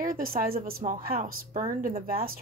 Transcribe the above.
The size of a small house burned in the vast.